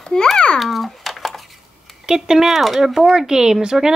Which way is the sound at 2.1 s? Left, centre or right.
Centre.